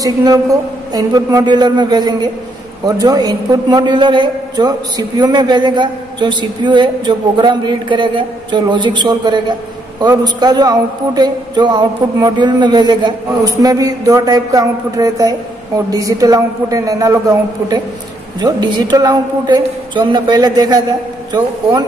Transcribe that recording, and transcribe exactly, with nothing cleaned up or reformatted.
Signal को input modular में भेजेंगे और जो इनपुट मॉड्यूलर है जो C P U में भेजेगा, जो C P U है जो प्रोग्राम रीड करेगा, जो लॉजिक सोल्व करेगा, और उसका जो आउटपुट है जो आउटपुट मॉड्यूल में भेजेगा, और उसमें भी दो टाइप का आउटपुट रहता है, और डिजिटल आउटपुट है, एनालॉग आउटपुट है। जो डिजिटल आउटपुट है जो हमने पहले देखा था, जो ऑन।